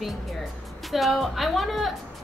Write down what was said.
Being here. So I want to